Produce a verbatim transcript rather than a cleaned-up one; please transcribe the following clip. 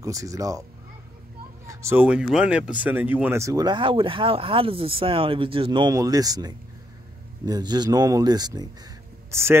Frequencies at all. So when you run the Epicenter and you want to say, well, how would how how does it sound if it's just normal listening? You know, just normal listening. Set.